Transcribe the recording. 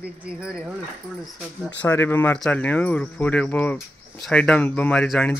सारे बीमार चल रहे हैं और पूरे वो साइड में बीमारी जानी।